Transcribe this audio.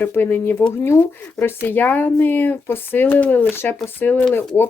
Припиненні вогню, росіяни лише посилили.